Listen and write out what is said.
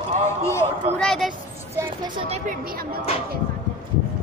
ये पूरा इधर सरफेस होता है, फिर भी हम लोग नहीं खेल पाते।